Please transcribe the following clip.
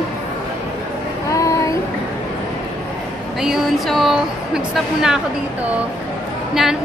Hi! Ayun, so, nag-stop muna ako dito. Hinahanap.